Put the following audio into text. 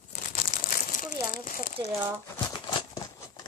소리 양해 부탁드려.